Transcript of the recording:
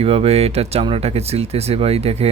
কিভাবে এটা চামড়াটাকে ছিলতেছে ভাই দেখেন।